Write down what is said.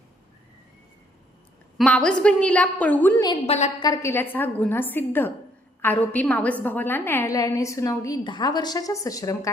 मावस बहिणीला पळवून नेत बलात्कार केल्याचा गुन्हा सिद्ध. आरोपी मावस भावाला न्यायालयाने सुनावली 10 वर्षाच्या सश्रम.